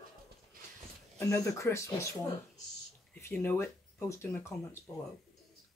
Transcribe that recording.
Another Christmas one. If you know it, post in the comments below.